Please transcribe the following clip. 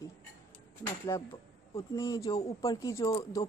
मतलब उतनी जो ऊपर की जो दो।